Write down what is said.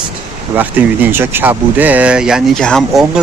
وقتی می‌بینی اینجا کبوده یعنی که هم عمق.